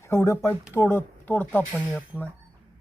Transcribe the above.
एवढे पाईप तोडता पण येत नाही.